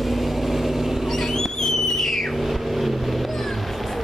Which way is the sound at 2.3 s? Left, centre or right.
Centre.